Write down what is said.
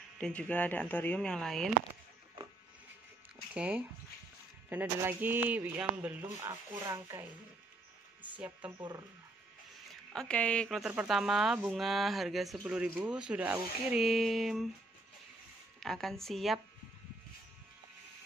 Dan juga ada anthurium yang lain. Oke. Dan ada lagi yang belum aku rangkai. Siap tempur. Oke, kloter pertama bunga harga 10.000 sudah aku kirim. Akan siap.